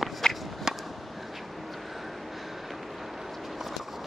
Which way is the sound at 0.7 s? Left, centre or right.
Centre.